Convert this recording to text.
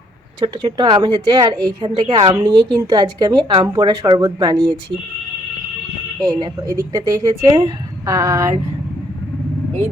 ছোট্ট ছোট্ট আম এসেছে। আর এইখান থেকে আম নিয়ে কিন্তু আজকে আমি আম পোড়া শরবত বানিয়েছি। এই দেখো এদিকটাতে এসেছে, আর এই।